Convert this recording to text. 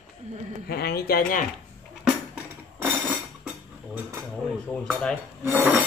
Hãy ăn với cha nha. Ui, cái hũ này xui sao đây?